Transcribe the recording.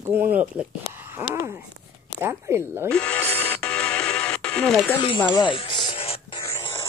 Going up like high. That my lights? No, that can't be my lights.